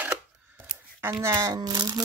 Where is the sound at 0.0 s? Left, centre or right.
Right.